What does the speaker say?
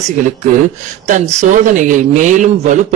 விசுவாசிகளுக்கு தன் சோதனையை மேலும்.